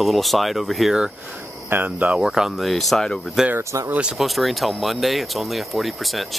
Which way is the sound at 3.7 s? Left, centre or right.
Right.